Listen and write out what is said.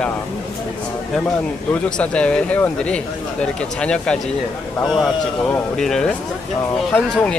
대만 노숙사자회 회원들이 또 이렇게 자녀까지 나와가지고 우리를 환송해.